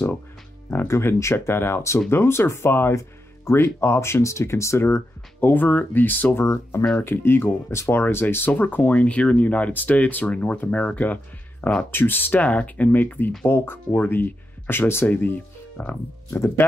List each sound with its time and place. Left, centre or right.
0.8 s speech: left
5.5 s speech: left
6.5 s speech: left
7.0 s speech: left
11.9 s speech: left
16.3 s speech: left